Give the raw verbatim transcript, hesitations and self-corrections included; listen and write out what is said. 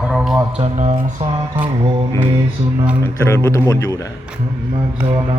รวจนังสาทโวเมสุนัน กำลังเจริญพุทธมนต์อยู่นะ ธัมมะ